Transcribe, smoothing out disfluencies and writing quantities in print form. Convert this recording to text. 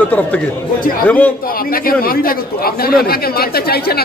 তরফ থেকে। এবং মানতে চাইছে না।